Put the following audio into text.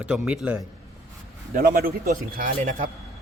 จมมิดเลย เดี๋ยวเรามาดูที่ตัวสินค้าเลยนะครับ